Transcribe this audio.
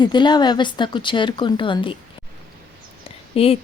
శిథిలావస్థకు చేరుకుంటోంది. ఈ